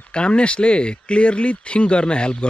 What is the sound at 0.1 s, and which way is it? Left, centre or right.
Speech, left.